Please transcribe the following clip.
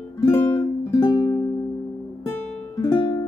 (no speech)